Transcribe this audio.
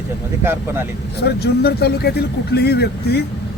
त्याच्यामध्ये कार पण आली. सर, जुन्नर तालुक्यातील कुठलीही व्यक्ती.